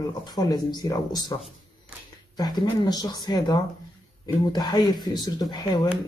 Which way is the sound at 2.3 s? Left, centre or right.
Centre.